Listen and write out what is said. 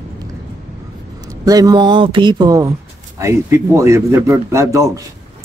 They more people. People, they're bad dogs.